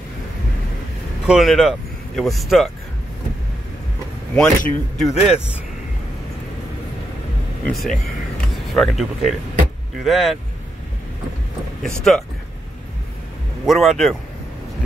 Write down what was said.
Pulling it up, it was stuck. Once you do this, let me see if I can duplicate it. Do that, it's stuck. What do I do?